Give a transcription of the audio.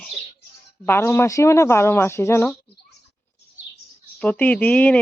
12 মাসই মানে 12 মাসই জানো, প্রতিদিন।